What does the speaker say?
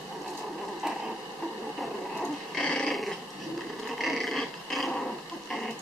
(no speech)